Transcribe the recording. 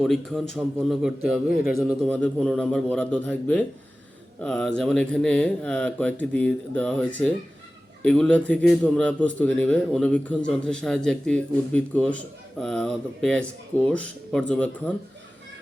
পরীক্ষণ সম্পন্ন করতে হবে। এটার জন্য তোমাদের 15 নম্বর বরাদ্দ থাকবে। যেমন এখানে কয়েকটি দিয়ে দেওয়া হয়েছে, এগুলো থেকে তোমরা প্রস্তুতি নেবে। অণুবীক্ষণ যন্ত্রের সাহায্যে একটি উদ্ভিদ কোষ, পেঁয়াজ কোষ পর্যবেক্ষণ।